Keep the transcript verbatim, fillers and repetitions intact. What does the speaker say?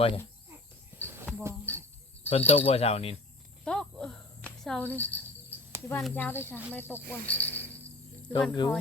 บ่ใช่ บ่ ฝนตกบ่เช้านี้ ตกเออเช้านี่ ที่บ้านเจ้าได้ซะไม่ตกบ่ ตกอยู่